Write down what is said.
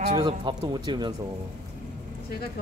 집에서 밥도 못 지으면서. 제가.